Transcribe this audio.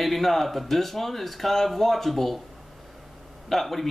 Maybe not, but this one is kind of watchable. Not, what do you mean?